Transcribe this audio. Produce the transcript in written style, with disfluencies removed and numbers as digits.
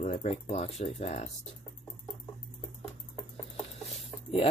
When I break blocks really fast. Yeah,